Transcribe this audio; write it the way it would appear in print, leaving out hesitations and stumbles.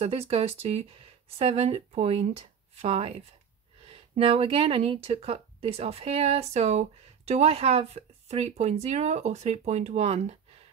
So this goes to 7.5. Now again, I need to cut this off here. So do I have 3.0 or 3.1?